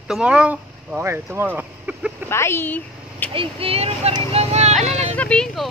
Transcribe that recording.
Tomorrow? Okay, tomorrow. Bye! Ay, zero pa rin naman. Ano na sasabihin ko?